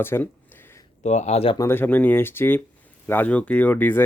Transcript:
আছেন। তো আজ আপনাদের সামনে নিয়ে এসেছি রাজকীয় ডিজাইন।